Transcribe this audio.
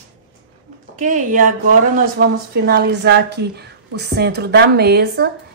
Ok, e agora nós vamos finalizar aqui o centro da mesa.